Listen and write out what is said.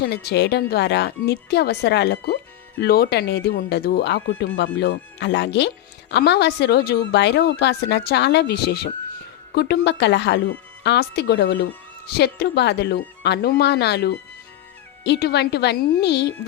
చేయడం ద్వారా నిత్య అవసరాలకు లోటు అనేది ఉండదు ఆ కుటుంబంలో. అలాగే అమావాస్య రోజు భైరవ ఉపాసన చాలా విశేషం. కుటుంబ కలహాలు, ఆస్తి గొడవలు, శత్రు బాధలు, అనుమానాలు ఇటువంటివన్నీ.